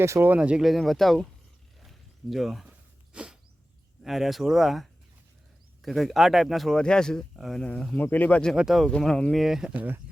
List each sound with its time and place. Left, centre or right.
0.0 s speech: right
0.3 s speech: centre
0.6 s speech: centre
1.8 s a sound: centre
2.6 s a sound: centre
4.0 s speech: centre
7.9 s speech: left
8.5 s speech: centre
9.0 s speech: centre
9.3 s speech: centre
9.7 s speech: right